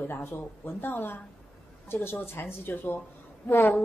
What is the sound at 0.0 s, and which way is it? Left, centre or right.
A woman's voice, left.